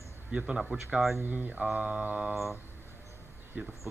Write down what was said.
Je to na počkání a je to v